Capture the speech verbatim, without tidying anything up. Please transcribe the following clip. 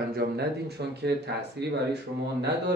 انجام ندین، چون که تأثیری برای شما نداره.